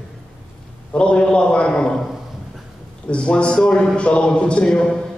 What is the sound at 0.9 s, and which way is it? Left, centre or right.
Speech, left.